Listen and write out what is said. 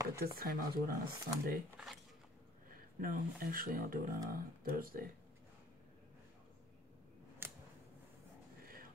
But this time I'll do it on a Sunday. No, actually I'll do it on a Thursday.